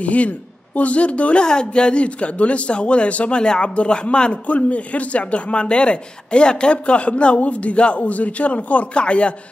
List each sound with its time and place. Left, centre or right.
0.0 s a woman's voice: left
1.4 s speech: centre
4.5 s speech: left